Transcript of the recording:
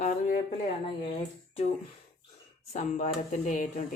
കറിവേപ്പിലയാണ് ഏറ്റവും സംഭാരത്തിന്റെ ഏറ്റവും.